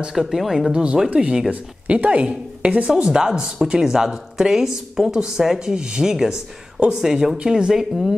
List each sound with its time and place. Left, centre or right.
0.1 s speech: centre
1.1 s speech: right
3.0 s speech: centre